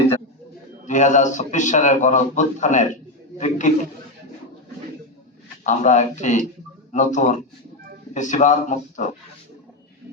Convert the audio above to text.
2024 সালের গণ অভ্যুত্থানের প্রেক্ষিতে আমরা একটি নতুন ফেসিবাদ মুক্ত।